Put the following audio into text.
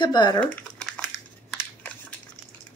Of butter.